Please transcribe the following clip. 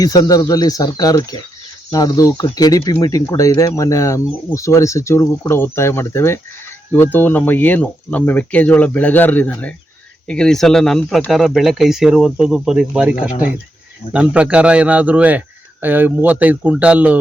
ಈ ಸಂದರ್ಭದಲ್ಲಿ ಸರ್ಕಾರಕ್ಕೆ ನಾಡ್ದು KDP meeting ಕೂಡ ಇದೆ. ಮೊನ್ನೆ ಉಸ್ತುವಾರಿ ಸಚಿವರಿಗೂ ಕೂಡ ಒತ್ತಾಯ ಮಾಡ್ತೇವೆ. ಇವತ್ತು ನಮ್ಮ ಮೆಕ್ಕೆಜೋಳ ಬೆಳೆಗಾರರಿದ್ದಾರೆ. ಏಕೆಂದರೆ ಈ ಸಲ ನನ್ನ ಪ್ರಕಾರ ಬೆಳೆ ಕೈ ಸೇರುವಂಥದ್ದು ಭಾರಿ ಕಷ್ಟ ಇದೆ. ನನ್ನ ಪ್ರಕಾರ ಏನಾದರೂ 35 ಕ್ವಿಂಟಾಲ್.